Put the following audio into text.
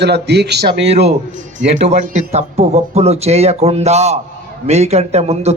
దీక్ష మీరు ఎటువంటి తప్పు ఒప్పులు చేయకుండా మీకంటే ముందు.